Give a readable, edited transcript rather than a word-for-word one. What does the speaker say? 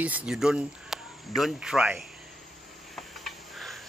You don't try.